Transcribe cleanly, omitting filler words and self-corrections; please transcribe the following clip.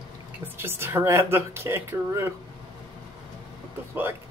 It's just a random kangaroo. What the fuck?